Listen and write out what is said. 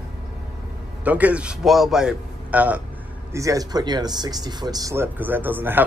Don't get spoiled by these guys putting you in a 60-foot slip, because that doesn't happen.